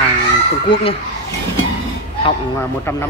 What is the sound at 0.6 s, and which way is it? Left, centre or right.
Speech, centre.